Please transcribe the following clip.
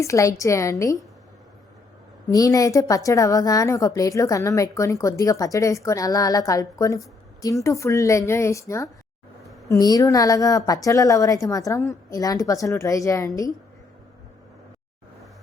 Like చేయండి. నేనైతే పచ్చడి అవ్వగానే ఒక ప్లేట్లోకి అన్నం పెట్టుకొని కొద్దిగా పచ్చడి వేసుకొని అలా అలా కలుపుకొని తింటూ ఫుల్ ఎంజాయ్ చేసిన. మీరు నాలాగా పచ్చళ్ళ లవర్ అయితే మాత్రం ఇలాంటి పచ్చళ్ళు ట్రై చేయండి.